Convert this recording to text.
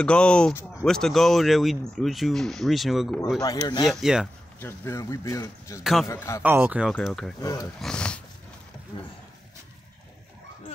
Goal? What's the goal that what you reaching with? Right here now? Yeah. Just build. We build. Just build her confidence. Oh, okay.